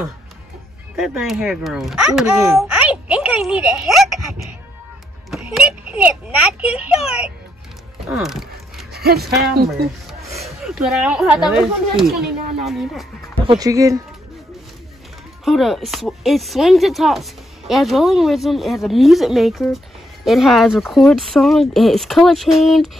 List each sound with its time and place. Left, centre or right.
0.9 s speech: centre
5.3 s a child's voice: centre
8.1 s a sound: centre
8.9 s a sound: right
9.4 s speech: right
10.6 s speech: centre
13.5 s speech: centre
15.4 s speech: centre